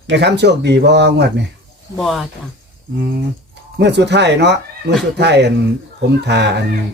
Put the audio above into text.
แม่ค้ำโชคดีบ่งวดนี่ บ่จ้ะ อืมเมื่อสุดท้ายเนาะเมื่อสุดท้ายอันผมทาอัน